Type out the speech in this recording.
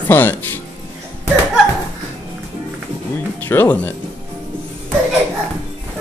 Punch. We drilling it.